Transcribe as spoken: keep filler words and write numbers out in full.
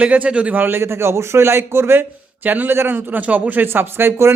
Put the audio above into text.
লেগেছে। যদি ভালো লেগে থাকে অবশ্যই লাইক করবে। চ্যানেলে যারা নতুন আছে অবশ্যই সাবস্ক্রাইব করে।